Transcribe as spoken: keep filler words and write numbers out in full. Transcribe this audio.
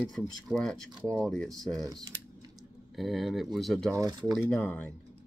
From scratch quality, it says. And it was a dollar forty-nine.